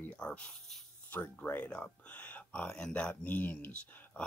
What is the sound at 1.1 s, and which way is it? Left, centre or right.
Speech, left.